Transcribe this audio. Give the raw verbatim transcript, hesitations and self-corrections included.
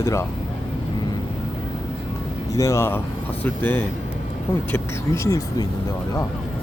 얘들아, 음, 니네가 봤을 때 형이 개 병신일 수도 있는데 말이야.